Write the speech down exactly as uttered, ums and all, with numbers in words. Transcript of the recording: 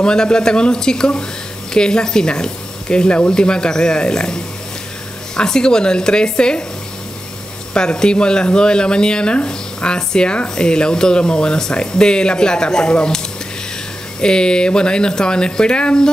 De La Plata con los chicos, que es la final, que es la última carrera del año. Así que bueno, el trece partimos a las dos de la mañana hacia el Autódromo Buenos Aires, de La Plata, De La Plata. Perdón. Eh, bueno, ahí nos estaban esperando.